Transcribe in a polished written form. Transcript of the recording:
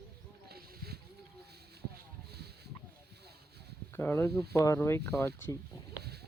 கழுகு பார்வை காட்சி.